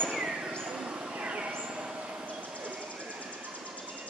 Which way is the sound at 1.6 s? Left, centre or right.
Right.